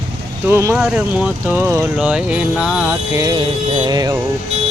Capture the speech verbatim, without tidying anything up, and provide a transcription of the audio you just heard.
তোমার মতো লয় না কেউ।